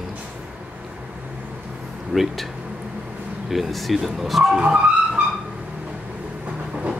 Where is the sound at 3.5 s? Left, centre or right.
Centre.